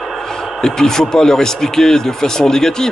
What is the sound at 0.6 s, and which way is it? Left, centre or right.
A man's voice, centre.